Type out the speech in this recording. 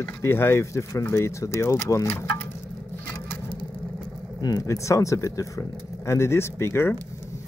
Behave differently to the old one? It sounds a bit different, and it is bigger.